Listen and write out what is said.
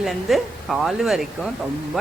கால் வரைக்கும் ரொம்ப.